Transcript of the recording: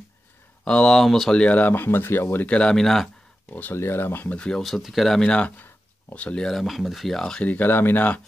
اللهم صل على محمد في أول كلامنا، وصل على محمد في أوسط كلامنا، وصل على محمد في آخر كلامنا.